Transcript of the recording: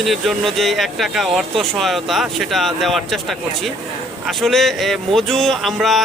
জন্য যে 1 টাকা অর্থ সহায়তা সেটা দেওয়ার চেষ্টা করছি। আসলে মজু আমরা